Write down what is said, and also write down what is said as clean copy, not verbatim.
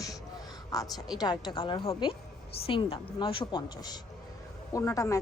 আচ্ছা, এটা আরেকটা কালার হবে, সেম দাম 950। ওড়নাটা।